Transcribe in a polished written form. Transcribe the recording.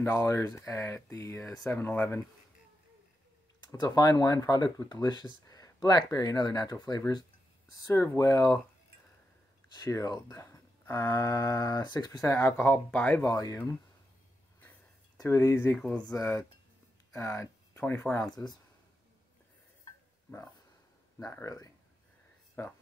Dollars at the 7-Eleven. It's a fine wine product with delicious blackberry and other natural flavors. Serve well chilled. 6% alcohol by volume. Two of these equals 24 ounces. Well, not really. Well,